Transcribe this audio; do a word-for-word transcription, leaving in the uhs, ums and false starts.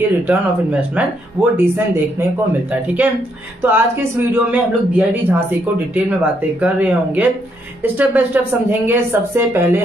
Return of investment वो decent देखने को मिलता है, ठीक है। तो आज के इस वीडियो में हम लोग B I D झांसी को डिटेल में बातें कर रहे होंगे, step by step समझेंगे। सबसे पहले।